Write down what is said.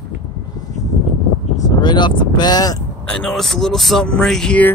So right off the bat, I noticed a little something right here.